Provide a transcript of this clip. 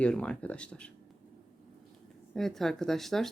Arkadaşlar. Evet arkadaşlar.